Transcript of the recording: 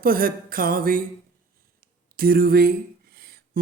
கற்பகக்காவே திருவே.